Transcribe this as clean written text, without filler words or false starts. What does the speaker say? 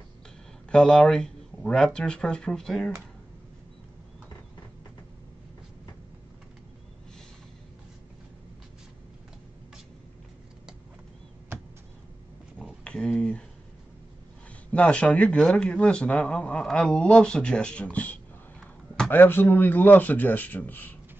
Kyle Lowry, Raptors press proof there. Okay. Nah, Sean, you're good. Listen, I love suggestions. I absolutely love suggestions.